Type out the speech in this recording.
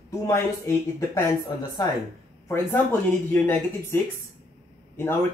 2 minus a, it depends on the sign. For example, you need here negative 6. In our